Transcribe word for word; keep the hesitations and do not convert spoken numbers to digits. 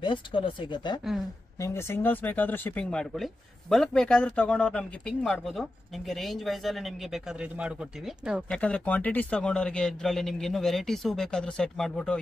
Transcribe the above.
Best colour ಸಿಗುತ್ತೆ. ಹ್ಮ್ ನಿಮ್ಗೆ singles ಬೇಕಾದ್ರೂ ಶಿಪ್ಪಿಂಗ್ ಮಾಡ್ಕೊಳ್ಳಿ, ಬಲ್ಕ್ ಬೇಕಾದ್ರೂ ತಗೊಂಡವ್ರು ನಮ್ಗೆ ಪಿಂಗ್ ಮಾಡ್ಬೋದು. ನಿಮ್ಗೆ ರೇಂಜ್ ವೈಸ್ ಅಲ್ಲಿ ನಿಮ್ಗೆ ಬೇಕಾದ್ರೆ ಇದು ಮಾಡ್ಕೊಡ್ತೀವಿ. Okay. ಯಾಕಂದ್ರೆ ಕ್ವಾಂಟಿಟೀಸ್ ತಗೊಂಡವ್ರಿಗೆ ಇದ್ರಲ್ಲಿ ನಿಮ್ಗೆ ಇನ್ನೂ ವೆರೈಟೀಸು ಬೇಕಾದ್ರೂ ಸೆಟ್ ಮಾಡ್ಬಿಟ್ಟು.